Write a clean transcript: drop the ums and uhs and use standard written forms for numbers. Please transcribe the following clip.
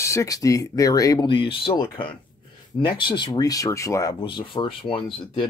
60, they were able to use silicone. Nexus Research Lab was the first ones that did.